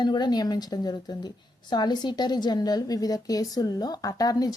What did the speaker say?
కూడా నియమించడం జరుగుతుంది. సాలిసిటర్ జనరల్ వివిధ కేసుల్లో అటార్నీ